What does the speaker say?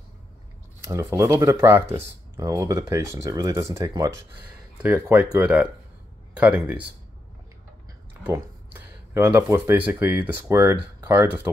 And with a little bit of practice and a little bit of patience, it really doesn't take much to get quite good at cutting these. Boom. You'll end up with basically the squared cards with the